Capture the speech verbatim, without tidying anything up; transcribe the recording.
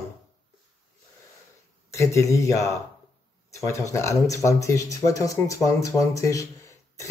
Dritte Liga zweitausendeinundzwanzig, zweitausendzweiundzwanzig.